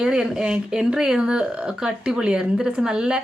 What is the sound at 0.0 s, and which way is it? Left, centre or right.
Speech, centre.